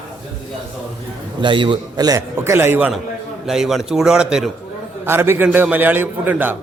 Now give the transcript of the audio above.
Live അല്ലേ? ഒക്കെ ലൈവാണ്, ലൈവാണ്. ചൂടോടെ തരും. അറബിക്കുണ്ട്, മലയാളി ഫുഡ് ഉണ്ടോ?